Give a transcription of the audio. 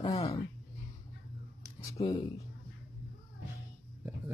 Screw.